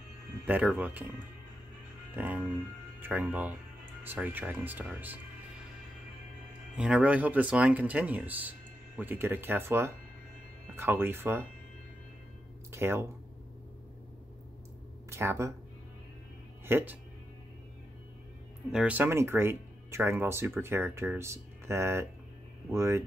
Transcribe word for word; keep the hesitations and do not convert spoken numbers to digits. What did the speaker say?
Better looking than Dragon Ball, sorry, Dragon Stars. And I really hope this line continues. We could get a Kefla, a Caulifla, Kale, Cabba, Hit. There are so many great Dragon Ball Super characters that would